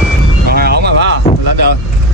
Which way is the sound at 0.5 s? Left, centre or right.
Right.